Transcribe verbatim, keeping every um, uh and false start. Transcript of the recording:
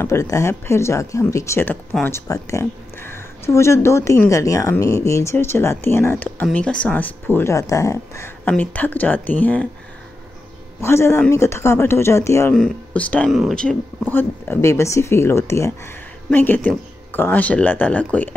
पड़ता है, फिर जाके हम रिक्शे तक पहुंच पाते हैं। तो वो जो दो तीन गलियां अम्मी व्हीलचेयर चलाती हैं ना, तो अम्मी का सांस फूल जाता है, अम्मी थक जाती हैं, बहुत ज़्यादा अम्मी को थकावट हो जाती है और उस टाइम मुझे बहुत बेबसी फ़ील होती है। मैं कहती हूँ काश अल्लाह ताला कोई।